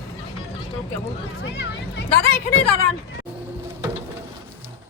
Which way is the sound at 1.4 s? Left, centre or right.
Left.